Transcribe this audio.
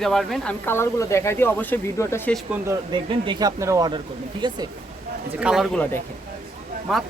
পারবেন। আমি কালারগুলো দেখাই দিই, অবশ্যই ভিডিওটা শেষ পর্যন্ত দেখবেন, দেখে আপনারা অর্ডার করবেন, ঠিক আছে? এই যে কালারগুলো দেখেন, মাত্র।